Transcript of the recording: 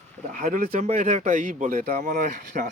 এটা hydraulic chamber, এটা একটা ই বলে, এটা আমার।